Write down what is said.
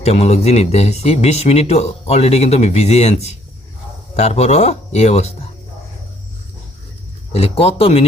কেমন জিনিস দেখেছি, 20 মিনিট অলরেডি কিন্তু আমি ভিজিয়ে আনছি, তারপরও এই অবস্থা। তাহলে কত মিনিট?